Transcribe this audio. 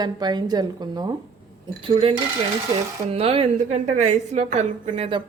దానిపైన చల్లుకుందాం. చూడండి ఫ్రెండ్స్, వేసుకుందాం. ఎందుకంటే రైస్లో కలుపుకునేటప్పుడు.